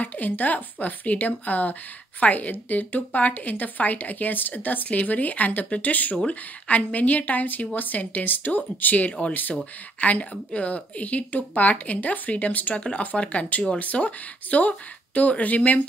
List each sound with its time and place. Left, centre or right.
0.0 s a woman's voice: left